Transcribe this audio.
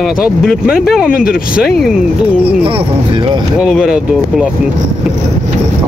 Bilibman, bemalol mindiribsan. Olib beradi to'g'ri quloqni.